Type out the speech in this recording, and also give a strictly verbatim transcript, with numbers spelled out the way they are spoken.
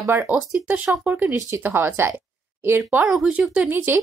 ইয়াবার অস্তিত্ব সম্পর্কে নিশ্চিত হওয়া যায়। এরপর অভিযুক্ত নিজেই।